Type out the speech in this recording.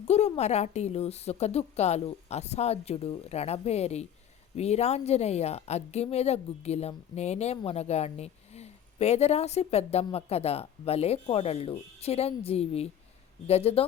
ముగ్గురు మరాఠీలు, సుఖదుఖాలు, అసాధ్యుడు, రణభేరి, వీరాంజనేయ, అగ్గిమీద గుగ్గిలం, నేనే మొనగాణ్ణి, పేదరాశి పెద్దమ్మ కథ, భలే కోడళ్ళు, చిరంజీవి, గజదొంగ.